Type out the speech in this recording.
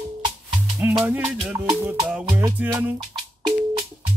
Mgbe anyị jelu gota wee tienu.